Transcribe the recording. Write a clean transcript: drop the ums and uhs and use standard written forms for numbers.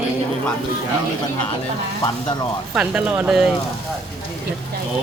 ฝันไม่มีปัญหาเลยฝันตลอด ฝันตลอดเลย โอ้